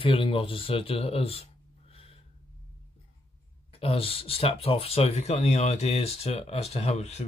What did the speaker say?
Feeling rod has snapped off. So if you've got any ideas as to how to